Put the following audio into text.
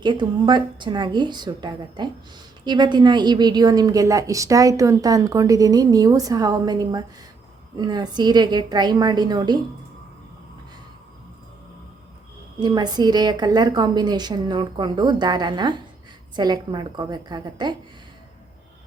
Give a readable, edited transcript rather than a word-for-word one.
ತುಂಬ ಚೆನ್ನಾಗಿ ಸೂಟ್ ಆಗುತ್ತೆ. ಇವತ್ತಿನ ಈ ವಿಡಿಯೋ ನಿಮಗೆಲ್ಲ ಇಷ್ಟ ಆಯಿತು ಅಂತ ಅಂದ್ಕೊಂಡಿದ್ದೀನಿ. ನೀವು ಸಹ ಒಮ್ಮೆ ನಿಮ್ಮ ಸೀರೆಗೆ ಟ್ರೈ ಮಾಡಿ ನೋಡಿ. ನಿಮ್ಮ ಸೀರೆಯ ಕಲರ್ ಕಾಂಬಿನೇಷನ್ ನೋಡಿಕೊಂಡು ದಾರಾನ ಸೆಲೆಕ್ಟ್ ಮಾಡ್ಕೋಬೇಕಾಗತ್ತೆ.